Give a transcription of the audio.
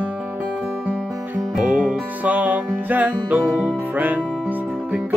Old songs and old friends.